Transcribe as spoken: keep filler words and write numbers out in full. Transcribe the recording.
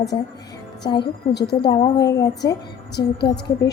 যায়। যাই হোক, পুজো তো দেওয়া হয়ে গেছে, যেহেতু আজকে বেশ।